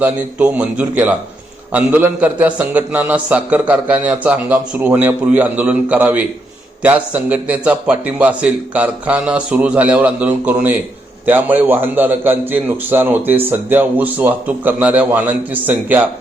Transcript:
तो मंजूर केला. आंदोलनकर्त्या संघटनांना साखर कारखान्याचा हंगाम सुरू होण्यापूर्वी आंदोलन करावे, त्यास संघटनेचा पाठिंबा असेल. कारखाना सुरू झाल्यावर आंदोलन करू नये, त्यामुळे वाहनधारकांचे नुकसान होते. सध्या ऊस वाहतूक करणाऱ्या वाहनांची संख्या.